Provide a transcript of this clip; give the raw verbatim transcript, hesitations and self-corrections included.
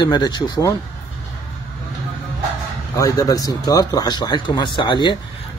ما تشوفون هاي double SIM card، راح اشرح لكم هسه عليه.